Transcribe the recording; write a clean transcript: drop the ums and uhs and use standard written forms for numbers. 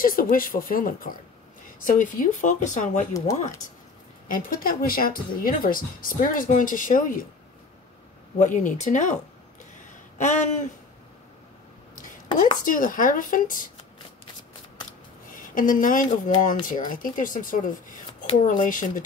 Is the wish fulfillment card. So if you focus on what you want and put that wish out to the universe, Spirit is going to show you what you need to know. Let's do the Hierophant and the Nine of Wands here. I think there's some sort of correlation between.